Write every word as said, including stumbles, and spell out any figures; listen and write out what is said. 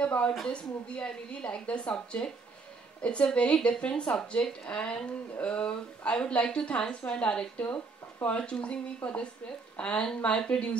About this movie, I really like the subject. It's a very different subject, and uh, I would like to thank my director for choosing me for the script and my producer.